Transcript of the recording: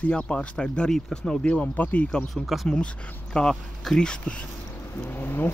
Jāpārstāj darīt, kas nav Dievam patīkams un kas mums kā Kristus, nu,